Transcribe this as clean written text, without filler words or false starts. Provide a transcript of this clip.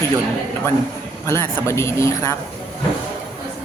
ยนตร์วันพฤหัสบดีนี้ครับ